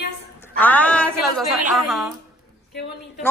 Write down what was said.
Ah, se las vas a... Ajá. Qué bonito.